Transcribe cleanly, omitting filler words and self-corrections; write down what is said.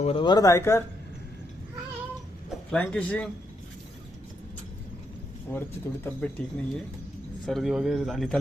बरोबर हाय कर, flying kissing. वरची थोडी तब्येत ठीक नाही आहे, सर्दी वगैरे झाली त्याला.